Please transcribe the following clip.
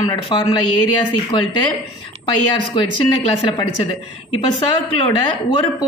நம்மளோட formula area is equal to pi r square, சின்ன கிளாஸில் படித்தது. இப்போ சர்க்கிளோட ஒரு